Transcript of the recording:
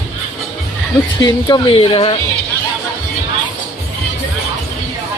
ลูกชิ้นก็มีนะฮะ